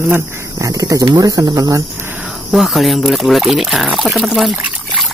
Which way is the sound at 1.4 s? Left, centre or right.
Right.